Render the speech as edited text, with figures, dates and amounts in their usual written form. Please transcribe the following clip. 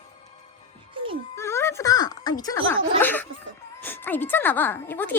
너무 예쁘다. 아니 미쳤나봐. 아니 미쳤나봐. 이거 어떻게.